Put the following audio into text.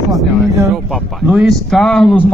Família, Show, papai. Luiz Carlos.